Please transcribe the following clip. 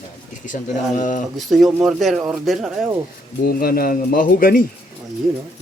Kiskisan to ng Pag gusto nyo umorder, order na kayo. Bunga ng mahogany. Ayun, oh.